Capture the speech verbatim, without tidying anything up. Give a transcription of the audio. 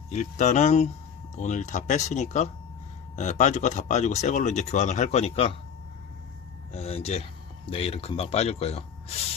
일단은 오늘 다 뺐으니까 에, 빠질 거 다 빠지고 새 걸로 이제 교환을 할 거니까 에, 이제 내일은 금방 빠질 거예요.